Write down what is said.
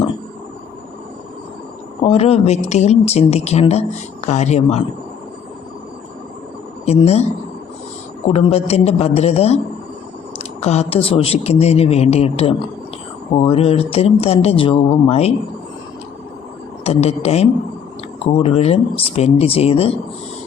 ഓരോ വ്യക്തികളും ചിന്തിക്കേണ്ട കാര്യമാണ്. ഇന്ന് കുടുംബത്തിന്റെ ഭദ്രത കാത്തു സൂക്ഷിക്കുന്നതിന് വേണ്ടിയിട്ട് ഓരോരുത്തരും തന്റെ ജോബുമായി തന്റെ ടൈം കൂടുതലും സ്പെൻഡ് ചെയ്ത്.